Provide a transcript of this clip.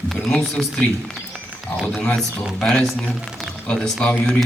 Вернувся в стрій, а 11 березня Владислав Юрійович.